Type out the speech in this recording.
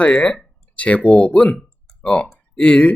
4의 제곱은 1.